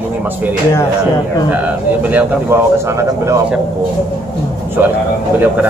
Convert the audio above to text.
Mas Ferry aja. Ya, beliau kan dibawa ke sana kan beliau hukum. Soal beliau.